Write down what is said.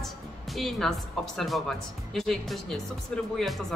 I nas obserwować. Jeżeli ktoś nie subskrybuje, to